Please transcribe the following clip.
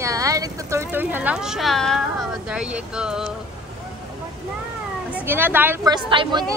Yan, nagtutour-tour na lang siya. Oh, there you go. Sige na, dahil first time mo.